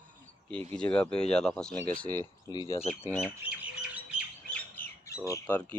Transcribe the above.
कि एक ही जगह पे ज़्यादा फसलें कैसे ली जा सकती हैं। तो तर की।